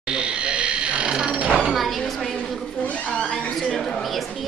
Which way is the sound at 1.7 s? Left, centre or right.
Centre.